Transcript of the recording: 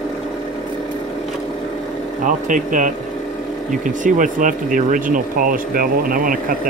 I'll take that. You can see what's left of the original polished bevel, and I want to cut